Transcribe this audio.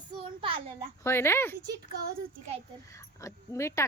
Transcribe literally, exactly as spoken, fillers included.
सोन पाल्याला. होय ना? ती चिटकवत होती काहीतरी. मीठ टाक.